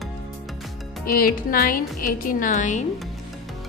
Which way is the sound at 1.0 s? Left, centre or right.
Left.